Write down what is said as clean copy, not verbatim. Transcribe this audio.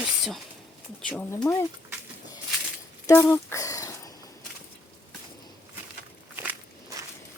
Все, нічого немає. Так.